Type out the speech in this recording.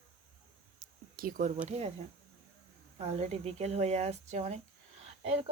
কী করব, ঠিক আছে? অলরেডি বিকেল হয়ে আসছে অনেক। এরকম।